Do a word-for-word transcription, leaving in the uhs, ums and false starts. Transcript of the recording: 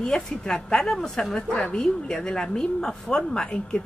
Si tratáramos a nuestra Biblia de la misma forma en que